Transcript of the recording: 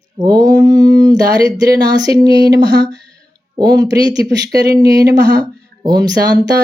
ఓం దారిద్ర్యనాశిన్యై నమః. ఓం ప్రీతిపుష్కరిణ్యై నమః. ఓం శాంతా.